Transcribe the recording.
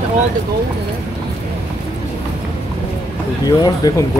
All the gold in it. Viewers দেখুন।